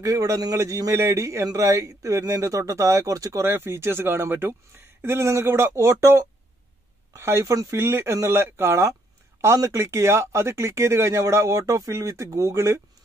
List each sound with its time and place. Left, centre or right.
0.0 s a man's voice: right